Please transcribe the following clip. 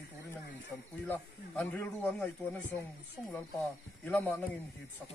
Turin nangin tanpui la, an rilru an ngaihtuahna zawng zawng Lalpa i lamah nangin hip sak.